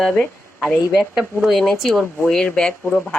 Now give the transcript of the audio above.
হবে। আর এই ব্যাগটা পুরো এনেছি, ওর বইয়ের ব্যাগ পুরো।